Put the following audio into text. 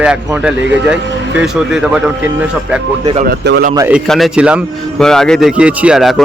1 ঘন্টা লেগে যায় ফ্রেশ হতে, তারপর ট্রেনে সব প্যাক করতে। কাল রাত্রেবেলা আমরা এখানে ছিলাম, তোমার আগে দেখিয়েছি। আর এখন।